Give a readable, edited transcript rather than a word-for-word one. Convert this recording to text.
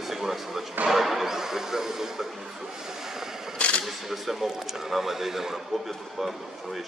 Siguran sam da ćemo raditi dobru pripremu za utakmicu i mislim da je sve moguće. Na nama je da idemo na pobjedu, pa ćemo vidjeti.